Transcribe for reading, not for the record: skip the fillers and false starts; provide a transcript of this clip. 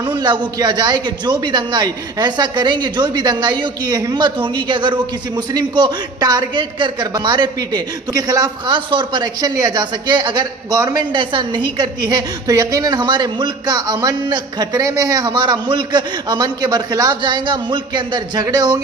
कानून लागू किया जाए कि जो भी दंगाई ऐसा करेंगे, जो भी दंगाइयों की हिम्मत होगी कि अगर वो किसी मुस्लिम को टारगेट कर कर मारे पीटे तो उनके खिलाफ ख़ास तौर पर एक्शन लिया जा सके। अगर गवर्नमेंट ऐसा नहीं करती है तो यकीनन हमारे मुल्क का अमन खतरे में है, हमारा मुल्क अमन के बरखिलाफ जाएगा, मुल्क के अंदर झगड़े होंगे।